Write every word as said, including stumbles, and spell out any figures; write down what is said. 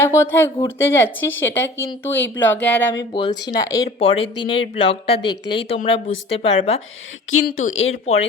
কোথায় ঘুরতে যাচ্ছি সেটা কিন্তু এই ব্লগে আর আমি বলছি না, এর পরের দিনের ব্লগটা দেখলেই তোমরা বুঝতে পারবা। কিন্তু এর পরের।